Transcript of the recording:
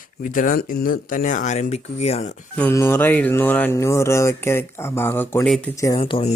വിതരണം ഇന്ന് തന്നെ ആരംഭിക്കുകയാണ്. 300, 200, 500 രൂപയ്ക്ക് ബാങ്ക് അക്കൗണ്ടിൽ എത്തിച്ചേരാൻ തുടങ്ങി.